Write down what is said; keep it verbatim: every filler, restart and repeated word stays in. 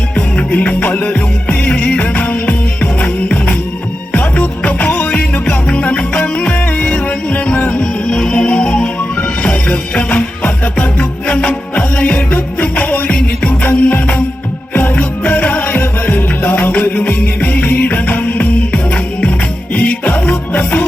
തുമ്പിൽ പലരും തീരണം. കടുത്ത പോരിനു കർണൻ തന്നെ ഇറങ്ങണം. തകർക്കണം, പക തടുക്കണം, തലയെടുത്തു പോരിനി തുടങ്ങണം. കരുത്തരായവരെല്ലാവരും ഇനി വീഴണം. ഈ കറുത്ത.